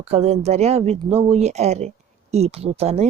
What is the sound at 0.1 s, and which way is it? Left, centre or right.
Speech, right.